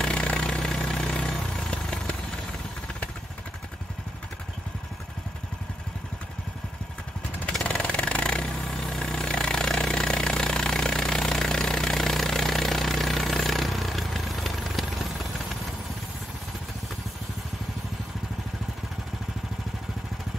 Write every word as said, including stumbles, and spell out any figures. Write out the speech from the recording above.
(no speech)